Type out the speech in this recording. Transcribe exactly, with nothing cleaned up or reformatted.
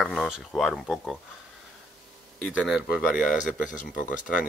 Y jugar un poco y tener pues variedades de peces un poco extrañas.